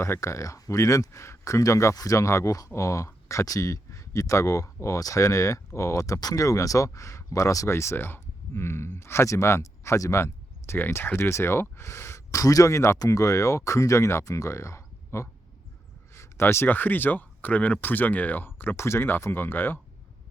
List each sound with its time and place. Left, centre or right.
0.0 s speech: left